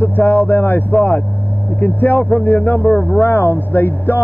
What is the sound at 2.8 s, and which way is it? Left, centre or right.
Speech, left.